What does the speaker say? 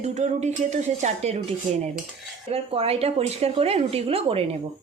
দুটো রুটি খেয়ে তো সে চারটে রুটি খেয়ে নেবে। এবার কড়াইটা পরিষ্কার করে রুটিগুলো করে নেব।